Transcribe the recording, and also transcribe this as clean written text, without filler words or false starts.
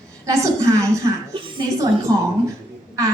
และสุดท้ายค่ะ ในส่วนของ